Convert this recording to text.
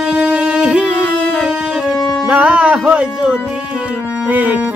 না হয় যদি।